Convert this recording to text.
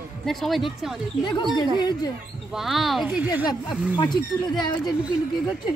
দেখ সবাই দেখছে আমাদের। দেখো গেছে। ওয়াও, এই যে পাঁচি তুলে দেওয়া হয়েছে, লুকিয়ে লুকিয়ে করছে।